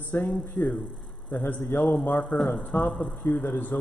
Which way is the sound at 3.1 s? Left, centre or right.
Left.